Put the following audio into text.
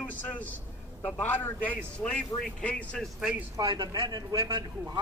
The modern day slavery cases faced by the men and women who